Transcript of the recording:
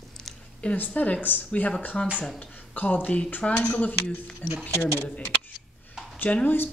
In aesthetics, we have a concept called the triangle of youth and the pyramid of age. Generally